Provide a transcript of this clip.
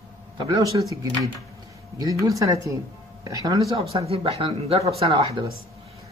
طب لو اشتريت الجديد، الجديد بيقول سنتين، إحنا مالناش دعوه بسنتين بقى، إحنا نجرب سنة واحدة بس.